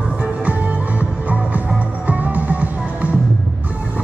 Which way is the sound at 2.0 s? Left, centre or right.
Right.